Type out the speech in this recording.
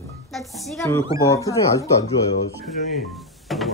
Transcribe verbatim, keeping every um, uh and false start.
나 지금 저 그거 봐, 표정이 아직도 안 좋아요. 표정이.